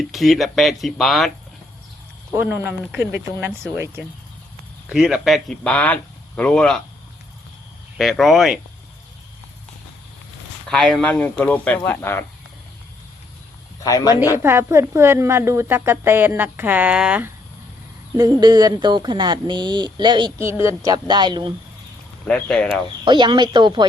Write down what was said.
ขีดละ 80 บาท โอ้ นู่นน่ะมันขึ้นไปตรงนั้นสวยจัง ขีดละ 80 บาท กิโลละ 800 ไข่มันกิโล 80 บาท ไข่มัน วันนี้พาเพื่อนๆ มาดูตั๊กแตนนะคะ 1 เดือนโตขนาดนี้ แล้วอีกกี่เดือนจับได้ลุง แล้วแต่เรา โอ้ ยังไม่โตพอ